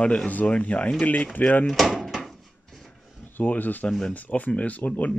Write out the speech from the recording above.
Sollen hier eingelegt werden. So ist es dann, wenn es offen ist. Und unten